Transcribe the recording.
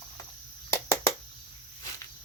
(no speech)